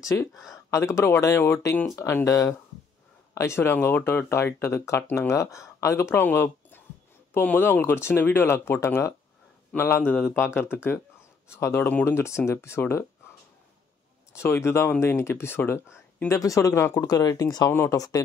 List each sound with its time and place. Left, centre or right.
0.0 s speech: left
14.3 s speech: left
16.3 s speech: left
17.1 s speech: left
17.6 s speech: left
17.9 s speech: left